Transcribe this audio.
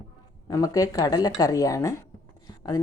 നമുക്ക് കടലക്കറിയാണ്. അതിന്.